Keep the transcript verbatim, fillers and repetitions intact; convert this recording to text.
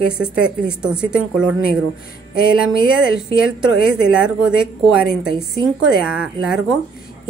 Que es este listoncito en color negro. Eh, la medida del fieltro es de largo de cuarenta y cinco de largo.